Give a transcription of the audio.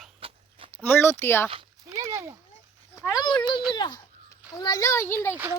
മുള്ളുത്തിയാ? ഇല്ല, അവിടെ മുള്ളൊന്നുമില്ല. നല്ല വഴി ഉണ്ടായിക്കണം.